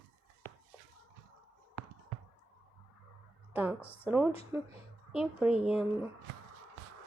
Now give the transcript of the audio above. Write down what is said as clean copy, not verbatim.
Так, зручно і приємно.